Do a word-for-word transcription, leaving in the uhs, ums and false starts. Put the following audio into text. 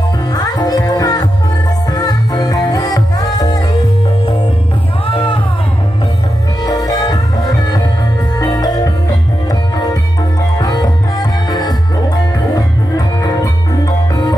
Adil makmur sak negari. Oh.